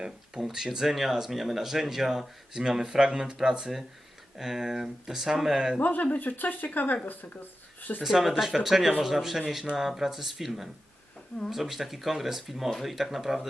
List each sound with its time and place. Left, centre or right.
0.4 s speech: centre
4.4 s speech: centre
5.8 s speech: left
8.0 s speech: centre